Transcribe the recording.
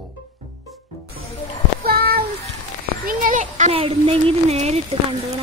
നിങ്ങൾ എവിടുന്നെങ്കിലും നേരിട്ട് കണ്ടു?